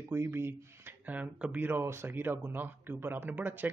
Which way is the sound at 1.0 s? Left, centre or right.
Right.